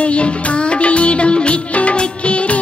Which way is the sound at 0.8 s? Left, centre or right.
Left.